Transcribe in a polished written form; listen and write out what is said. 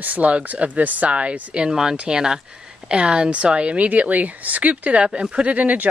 slugs of this size in Montana. And so I immediately scooped it up and put it in a jar.